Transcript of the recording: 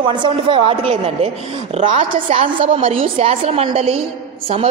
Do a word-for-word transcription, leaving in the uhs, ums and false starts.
One seventy five article ఏంటంటే రాష్ట్ర శాసనసభ మరియు శాసన మండలి సమ.